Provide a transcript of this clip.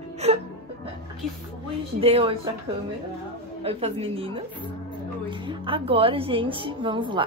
Que foi, gente? Dê oi pra câmera. Oi pras meninas. Oi. Agora, gente, vamos lá.